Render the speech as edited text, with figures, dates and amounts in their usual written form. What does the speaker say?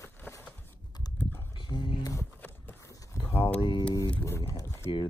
Okay. Colleague, what do we have here?